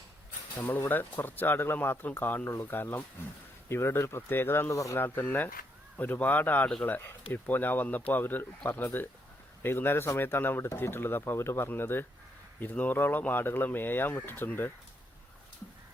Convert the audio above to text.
നമ്മളിവിടെ കുറച്ച് ആടുകളെ മാത്രം കാണുന്നുള്ളൂ. കാരണം ഇവരുടെ ഒരു പ്രത്യേകത എന്ന് പറഞ്ഞാൽ തന്നെ ഒരുപാട് ആടുകളെ ഇപ്പോൾ ഞാൻ വന്നപ്പോൾ അവർ പറഞ്ഞത് വൈകുന്നേര സമയത്താണ് അവിടെ എത്തിയിട്ടുള്ളത്. അപ്പോൾ അവർ പറഞ്ഞത് 200ഓളം ആടുകളെ മേയാൻ വിട്ടിട്ടുണ്ട്.